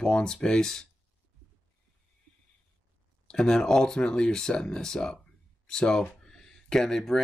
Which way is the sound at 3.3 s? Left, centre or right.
Centre.